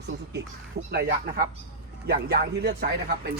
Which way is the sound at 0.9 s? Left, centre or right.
Right.